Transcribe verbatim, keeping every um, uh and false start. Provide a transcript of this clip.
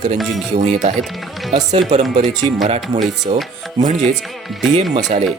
करंजी घेऊन येत आहेत अस्सल परंपरेची मराठमोळी चव, म्हणजेच डी एम मसाले.